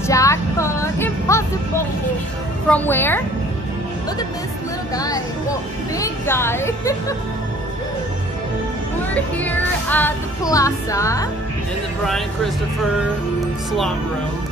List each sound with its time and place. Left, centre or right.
0.0 s music: centre
2.7 s music: centre
4.9 s music: centre
9.1 s music: centre